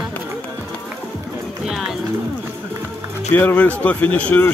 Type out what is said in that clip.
Идеально. Первые 100 финиширующих.